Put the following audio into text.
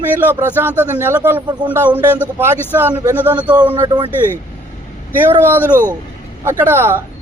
కాశ్మీర్లో ప్రశాంతత నెలకొల్పకుండా ఉండేందుకు పాకిస్తాన్ వెనుదనతో ఉన్నటువంటి తీవ్రవాదులు అక్కడ.